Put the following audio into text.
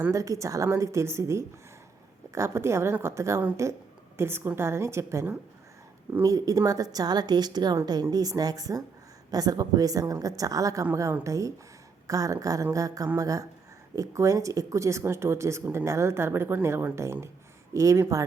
అందరికీ చాలామందికి తెలుసు ఇది. కాకపోతే ఎవరైనా కొత్తగా ఉంటే తెలుసుకుంటారని చెప్పాను. ఇది మాత్రం చాలా టేస్ట్గా ఉంటాయండి ఈ స్నాక్స్. పెసరపప్పు వేసాం కనుక చాలా కమ్మగా ఉంటాయి. కారం కారంగా కమ్మగా ఎక్కువ చేసుకుని స్టోర్ చేసుకుంటే నెలల తరబడి కూడా నిల్వ ఉంటాయండి. ఏమి.